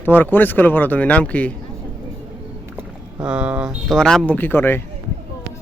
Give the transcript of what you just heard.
তোমার কোন স্কুলে পড়ো তুমি? নাম কি? তোমার আব্বু কি করে?